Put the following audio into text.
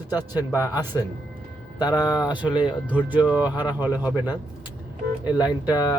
চাচ্ছেন বা আছেন, তারা আসলে ধৈর্য হারা হলে হবে না। এই লাইনটা।